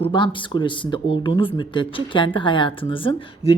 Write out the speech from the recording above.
Kurban psikolojisinde olduğunuz müddetçe kendi hayatınızın